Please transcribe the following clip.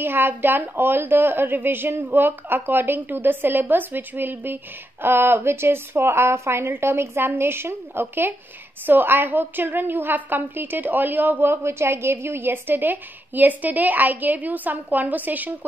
Have done all the revision work according to the syllabus, which is for our final term examination. Okay, so I hope children you have completed all your work which I gave you yesterday. Yesterday I gave you some conversation.